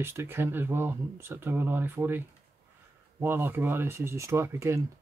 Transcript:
Based at Kent as well, September 1940. What I like about this is the stripe again.